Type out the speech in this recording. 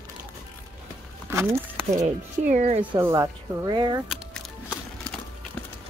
And this bag here is a La Terre.